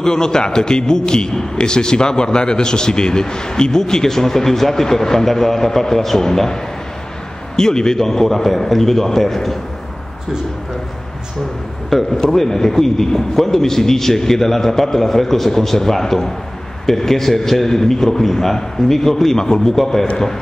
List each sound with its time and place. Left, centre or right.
0.0 s a man's voice: left
11.9 s a man's voice: centre
19.7 s a man's voice: centre